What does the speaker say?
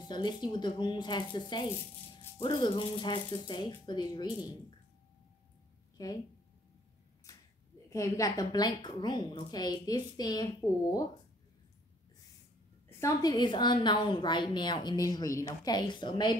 So let's see what the runes has to say. What do the runes has to say for this reading? Okay. Okay, we got the blank rune, okay? This stands for something is unknown right now in this reading, okay? So maybe